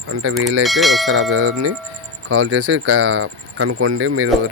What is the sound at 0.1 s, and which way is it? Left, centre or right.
Speech, right.